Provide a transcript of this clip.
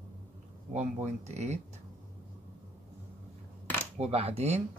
1.8، وبعدين.